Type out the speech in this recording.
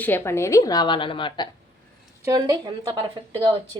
Shape అనేది రావాలన్నమాట. చూడండి ఎంత పర్ఫెక్ట్గా వచ్చింది.